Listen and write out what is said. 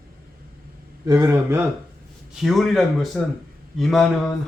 왜 그러면 기운이라는 것은 이마는.